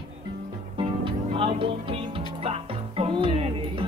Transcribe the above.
I won't be back for many.